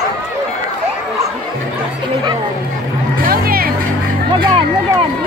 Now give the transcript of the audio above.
Logan! Logan! Logan!